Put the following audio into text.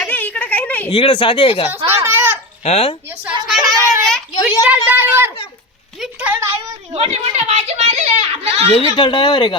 इकडे काही नाही. इकडे साधे आहे का? हा. विठ्ठल ड्रायव्हर. हे विठ्ठल ड्रायव्हर आहे का?